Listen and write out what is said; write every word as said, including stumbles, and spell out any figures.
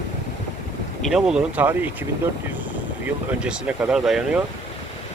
İnebolu'nun tarihi iki bin dört yüz yıl öncesine kadar dayanıyor.